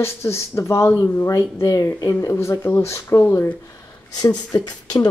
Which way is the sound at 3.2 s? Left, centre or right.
Left.